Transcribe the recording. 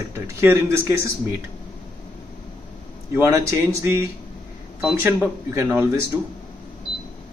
Here in this case is meet. You want to change the function, but you can always do.